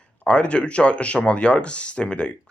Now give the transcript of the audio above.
Ayrıca 3 aşamalı yargı sistemi de.